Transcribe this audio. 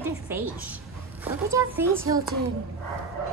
At that face. Look at that face, Hilton.